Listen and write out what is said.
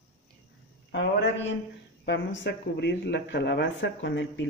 Ahora bien, vamos a cubrir la calabaza con el